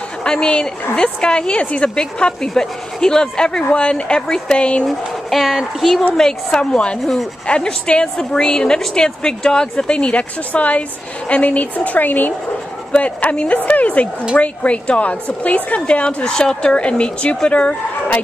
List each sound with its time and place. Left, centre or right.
0.2 s a woman's voice: centre
4.8 s speech: centre
6.1 s a woman's voice: centre